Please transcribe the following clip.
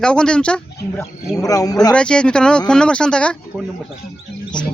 गाव कोणतं आहे तुमचं? उमरा. उमराचे आहेत मित्रांनो. फोन नंबर सांगता का? Phone number.